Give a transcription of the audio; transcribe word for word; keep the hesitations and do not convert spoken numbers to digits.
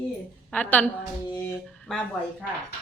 อ่ะตอน มาบ่อยมาบ่อยค่ะ